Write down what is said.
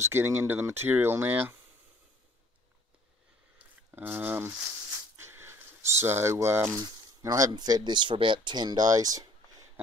Just getting into the material now. And I haven't fed this for about 10 days.